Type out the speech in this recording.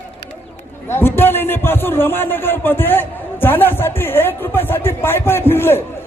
बुद्ध लेणीपासून रमानगर मध्ये जाण्यासाठी 1 रुपयासाठी पाय पाय फिरले.